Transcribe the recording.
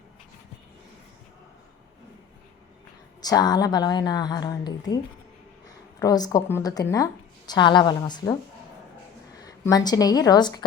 చాలా బలమైన ఆహారం అండి ఇది. రోజుకు ఒక ముద్ద తిన్నా చాలా బలం అసలు. మంచి నెయ్యి రోజుకి.